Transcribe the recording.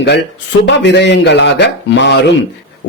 சுப விரயங்களாக மாறும்.